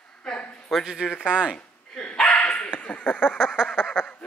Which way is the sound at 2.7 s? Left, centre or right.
Left.